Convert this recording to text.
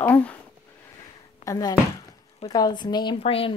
And then we got all this name brand